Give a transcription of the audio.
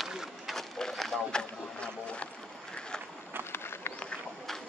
Đâu.